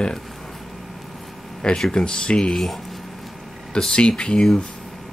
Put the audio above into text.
As you can see, the CPU